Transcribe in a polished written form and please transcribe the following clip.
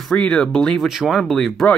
Free to believe what you want to believe. Bro,